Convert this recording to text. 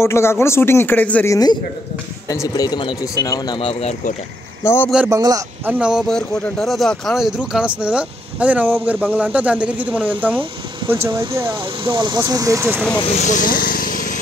కోటలో కాకుండా షూటింగ్ ఇక్కడైతే జరిగింది. ఫ్రెండ్స్, ఇప్పుడైతే మనం చూస్తున్నాము నవాబు గారి కోట. నవాబు గారి బంగ్లా అని నవాబు గారి కోట అంటారు. అది ఆ ఎదురు కానొస్తుంది కదా, అదే నవాబు గారి బంగ్లా అంటే. దాని దగ్గరికి అయితే మనం వెళ్తాము. కొంచెం అయితే వాళ్ళ కోసం అయితే వెయిట్ చేస్తున్నాము, మా ఫ్రెండ్స్ కోసము.